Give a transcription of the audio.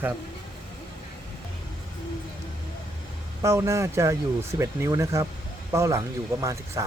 ครับ เป้าหน้าจะอยู่ 11 นิ้วนะครับ เป้าหลังอยู่ประมาณ